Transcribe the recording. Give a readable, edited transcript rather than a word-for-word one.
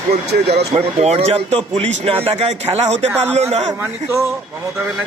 বলছে যারা মানে পর্যাপ্ত পুলিশ না থাকায় খেলা হতে পারলো না। প্রমাণিত মমতা ব্যানার্জি।